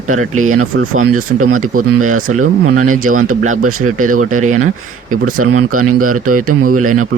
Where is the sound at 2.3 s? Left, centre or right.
Right.